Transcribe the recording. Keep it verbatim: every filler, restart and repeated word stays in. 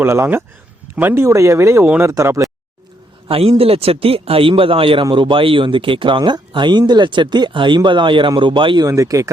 கொள்ளலாங்க. வண்டியுடைய விலை ஓனர் தரப்புல ஐந்து லட்சத்தி ஐம்பதாயிரம் ரூபாய் வந்து கேட்குறாங்க. ஐந்து லட்சத்தி ஐம்பதாயிரம் ரூபாய் வந்து கேட்குறாங்க.